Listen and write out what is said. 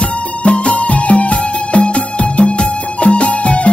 (no speech)